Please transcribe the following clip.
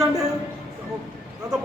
అంటే గత